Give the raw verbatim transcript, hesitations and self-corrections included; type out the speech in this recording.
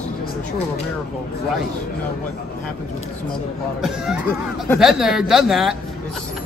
They're sort of a miracle. Right. You know what happens with some other products. Been there, done that. It's